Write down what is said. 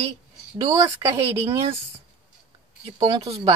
Duas carreirinhas de pontos baixos.